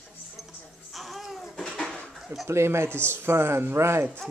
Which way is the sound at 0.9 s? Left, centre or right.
Centre.